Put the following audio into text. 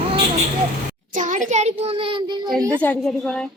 ചാടി ചാടി പോകുന്ന. എന്ത് ചാടി ചാടി പോണേ?